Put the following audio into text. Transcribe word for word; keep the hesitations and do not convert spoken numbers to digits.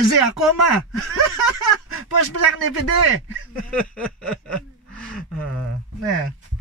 Ακόμα. Πώς ψάχνει επειδή. Ναι.